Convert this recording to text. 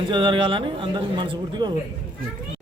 మంచిగా జరగాలని అందరికీ మనస్ఫూర్తిగా కోరుకుంటున్నాను.